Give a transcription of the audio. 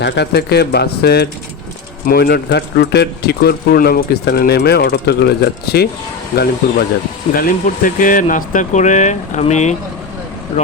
ঢাকা থেকে বাসের মৈনটঘাট রুটের টিকরপুর নামক স্থানে নেমে অটোতে করে যাচ্ছি গালিমপুর বাজার। গালিমপুর থেকে নাস্তা করে আমি।